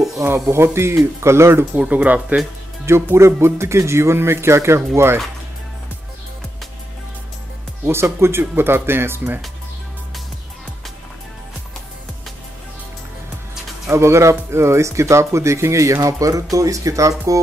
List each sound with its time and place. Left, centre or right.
0.2 s speech: right
1.8 s speech: right
2.8 s speech: right
7.8 s speech: right
13.8 s speech: right